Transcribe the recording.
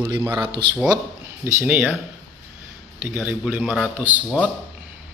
500 watt di sini ya. 3500 watt.